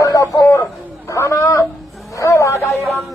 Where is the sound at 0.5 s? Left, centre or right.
Left.